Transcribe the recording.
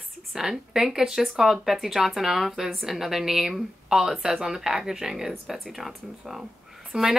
Scent. I think it's just called Betsey Johnson. I don't know if there's another name. All it says on the packaging is Betsey Johnson, so. So my